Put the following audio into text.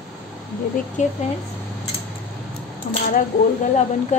ये देखिए फ्रेंड्स, हमारा गोल गला बनकर।